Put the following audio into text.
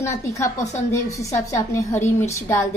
जितना तीखा पसंद है उस हिसाब से आपने हरी मिर्च डाल।